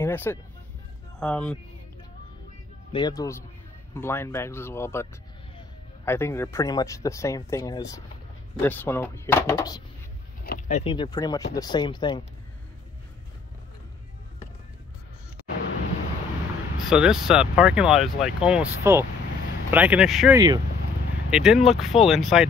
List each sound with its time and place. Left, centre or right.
0.0 s speech: centre
2.9 s speech: centre
10.4 s a sound: left
10.8 s speech: left
16.9 s speech: centre
20.3 s speech: centre
21.3 s speech: centre